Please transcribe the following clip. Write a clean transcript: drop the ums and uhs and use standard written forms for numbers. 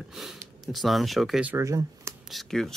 It's non-showcase version. Just cute.